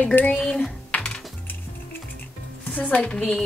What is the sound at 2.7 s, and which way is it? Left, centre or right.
Speech, left.